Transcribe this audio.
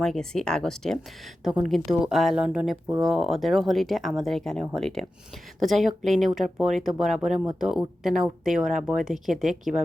গেছি আগস্টে, তখন কিন্তু লন্ডনে পুরো ওদেরও হলিডে, আমাদের এখানেও হলিডে। তো যাই হোক, প্লেনে ওঠার পরে তো বরাবরের মতো উঠতে না উঠতেই ওরা ভয় দেখিয়ে দেয় কীভাবে।